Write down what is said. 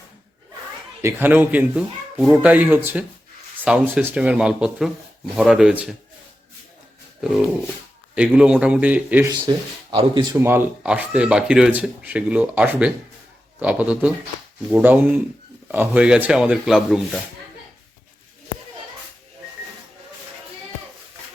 এখানেও কিন্তু পুরোটাই হচ্ছে সাউন্ড সিস্টেমের মালপত্র ভরা রয়েছে। তো এগুলো মোটামুটি এসছে, আরও কিছু মাল আসতে বাকি রয়েছে, সেগুলো আসবে। তো আপাতত গোডাউন হয়ে গেছে আমাদের ক্লাব রুমটা।